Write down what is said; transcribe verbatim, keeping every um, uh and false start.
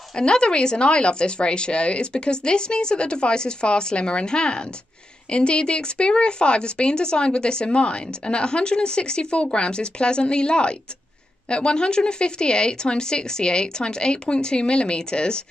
Another reason I love this ratio is because this means that the device is far slimmer in hand. Indeed, the Xperia five has been designed with this in mind, and at a hundred and sixty-four grams is pleasantly light. At one hundred and fifty-eight times sixty-eight times eight point two millimeters,